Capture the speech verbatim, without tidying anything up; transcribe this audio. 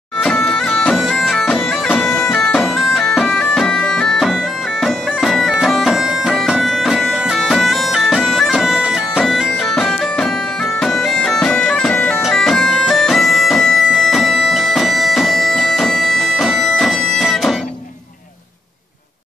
(no speech)